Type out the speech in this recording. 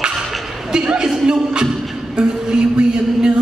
There is no earthly way of knowing.